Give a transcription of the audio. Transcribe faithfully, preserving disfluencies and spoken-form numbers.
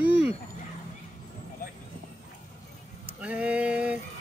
Mm. Eh.